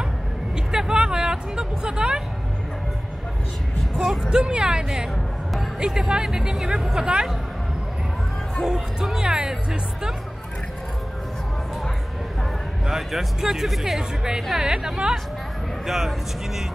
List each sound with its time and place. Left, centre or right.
0.7 s music: centre
3.9 s speech: centre
4.3 s speech: centre
8.6 s speech: centre
12.8 s speech: centre